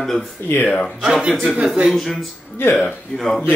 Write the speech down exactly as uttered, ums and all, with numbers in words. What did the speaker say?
Of Yeah. jump into conclusions. Yeah. You know.